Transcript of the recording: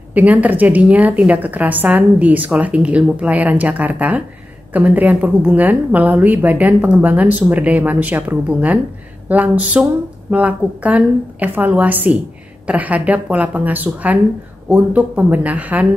Dengan terjadinya tindak kekerasan di Sekolah Tinggi Ilmu Pelayaran Jakarta, Kementerian Perhubungan melalui Badan Pengembangan Sumber Daya Manusia Perhubungan langsung melakukan evaluasi terhadap pola pengasuhan untuk pembenahan.